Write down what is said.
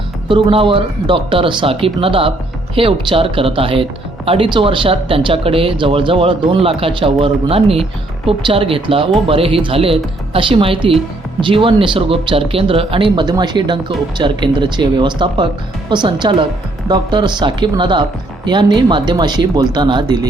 रुग्णावर डॉक्टर साकिब नदाफ हे उपचार करत आहेत. 2.5 वर्षात त्यांच्याकडे जवळजवळ 2 लाखाच्या वर रुग्णांनी उपचार घेतला व बरेही झालेत, अशी माहिती जीवन निसर्गोपचार केंद्र आणि मधमाशी डंक उपचार केंद्राचे व्यवस्थापक व संचालक डॉक्टर साकिब नदाफ यांनी माध्यमाशी बोलताना दिली.